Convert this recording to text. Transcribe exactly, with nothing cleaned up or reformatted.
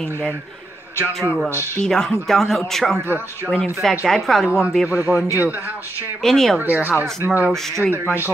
Than to uh, beat on Donald Trump, when in fact I probably won't be able to go into any of their house, Meryl Streep, Michael.